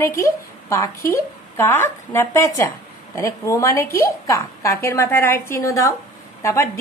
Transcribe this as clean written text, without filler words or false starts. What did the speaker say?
কি? পাখি, কাক না পেঁচা? তাহলে ক্রো মানে কি? কাক। কাকের মাথায় রাইট চিহ্ন দাও। তারপর।